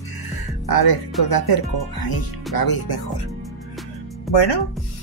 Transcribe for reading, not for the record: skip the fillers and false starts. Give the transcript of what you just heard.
A ver, que os acerco. Ahí, la veis mejor. Bueno.